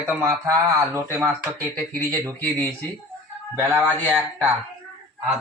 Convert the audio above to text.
তো মাথা আর লোটে মাছ তো কেটে ফ্রিজে ঢুকিয়ে দিয়েছি। বেলা বাজে 1টা। আর।